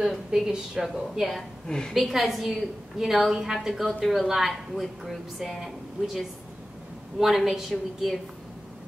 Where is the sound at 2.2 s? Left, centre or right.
Centre.